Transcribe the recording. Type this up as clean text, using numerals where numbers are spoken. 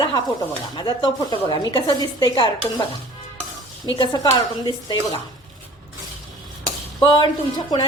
हा फोटो बघा, माझा तो फोटो बघा, मी कसं दिसतंय कार्टून बघा, मी कसं कार्टून दिसतंय बघा. पण तुमच्या कुणा